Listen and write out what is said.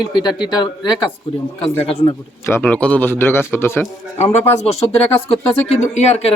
Peter টিটার কাজ করি, আমরা কাজ দেখাশোনা করি। তো আপনারা কত বছর ধরে কাজ করতেছেন? আমরা 5 বছর ধরে কাজ করতেছি, কিন্তু ইয়ার।